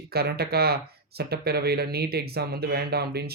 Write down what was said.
கர்நாடகா சட்டப்பேரவையில் NEET exam வந்து வேண்டாம் அப்படின்னு.